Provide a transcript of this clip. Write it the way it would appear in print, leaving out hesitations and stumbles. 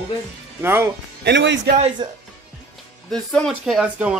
No. Anyways, guys, there's so much chaos going